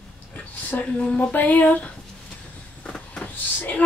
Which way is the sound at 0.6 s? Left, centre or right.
Left.